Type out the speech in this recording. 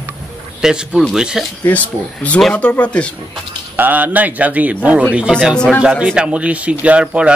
তেজপুৰ গৈছে। তেজপুৰ, যোৰহাটৰ পৰা তেজপুৰ? নাই, জাজি, মোৰ অৰিজিনেল ঘৰ জাজি তামুলী চিগাৰ পৰা।